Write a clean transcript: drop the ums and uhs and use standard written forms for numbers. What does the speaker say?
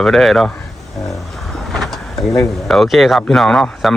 ไปเลยเนาะ ไปเลย โอเคครับพี่น้องเนาะสำ